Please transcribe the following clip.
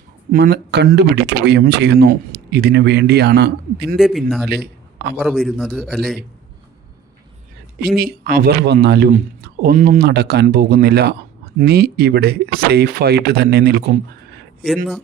കണ്ടുപിടിക്കുകയും ചെയ്യുന്നു. ഇതിനു വേണ്ടിയാണ് നിന്റെ പിന്നാലെ അവർ വരുന്നത് അല്ലേ? ഇനി അവർ വന്നാലും ഒന്നും നടക്കാൻ പോകുന്നില്ല. നീ ഇവിടെ സേഫായിട്ട് തന്നെ നിൽക്കും എന്ന്.